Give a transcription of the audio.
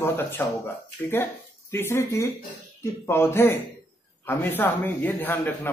बहुत अच्छा होगा। ठीक है, तीसरी चीज कि पौधे हमेशा हमें ये ध्यान रखना।